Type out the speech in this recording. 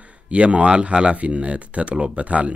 የማዋል ኃላፊነት ተጥሎበታል።